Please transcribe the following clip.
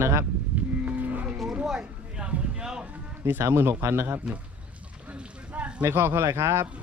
นะครับ นี่36,000นะครับนี่ ในคอกเท่าไหร่ครับ